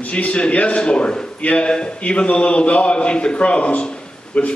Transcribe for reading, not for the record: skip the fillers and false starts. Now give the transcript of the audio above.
She said, "Yes, Lord, yet even the little dogs eat the crumbs which